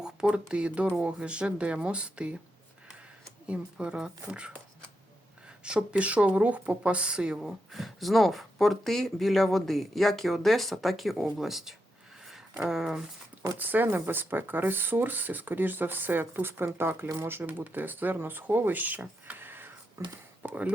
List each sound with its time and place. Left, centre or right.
0.0 s speech: centre
3.4 s speech: centre
7.7 s speech: centre
13.6 s speech: right
20.0 s speech: right
20.4 s speech: right